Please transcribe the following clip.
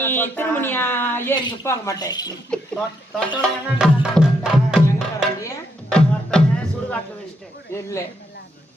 திருமணியா ஏரிக்கு போக மாட்டேன். தொட்டவன் எங்க எங்க வராங்க? ஒருத்தன் சுடுகாட்டுல வச்சுட்டு. இல்ல.